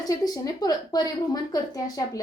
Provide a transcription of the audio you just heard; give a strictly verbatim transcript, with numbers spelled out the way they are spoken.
दिशेने परिभ्रमण करते असे आपल्याला.